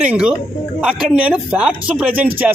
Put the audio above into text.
అక్కడ నేను facts present చేస్తాను.